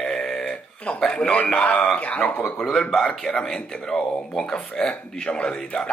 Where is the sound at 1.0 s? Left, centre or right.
Centre.